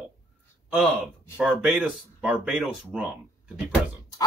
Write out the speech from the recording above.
Of Barbados rum to be present.